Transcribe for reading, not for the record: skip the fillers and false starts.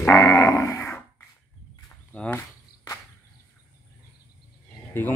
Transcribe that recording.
Đó. Thì con.